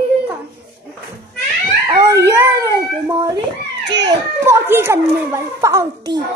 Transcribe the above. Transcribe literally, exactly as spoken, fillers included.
और ये हमारी केक पार्टी करने वाली पार्टी।